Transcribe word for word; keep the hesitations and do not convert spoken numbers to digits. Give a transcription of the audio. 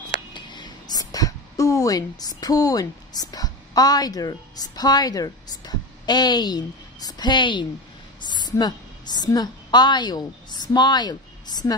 Spoon, spoon, spider, spider, Spain, Spain, sm, sm, isle, smile, sm.